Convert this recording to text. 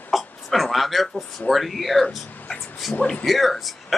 Oh, it's been around there for 40 years. 40 years?